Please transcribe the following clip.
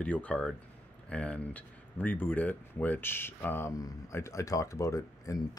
Video card and reboot it, which I talked about it in